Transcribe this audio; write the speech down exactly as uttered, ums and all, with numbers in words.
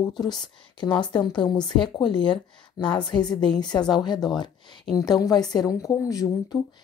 Outros que nós tentamos recolher nas residências ao redor. Então, vai ser um conjunto.